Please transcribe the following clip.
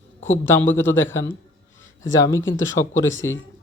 খুব দাম্ভিকতা দেখান যে আমি কিন্তু সব করেছি।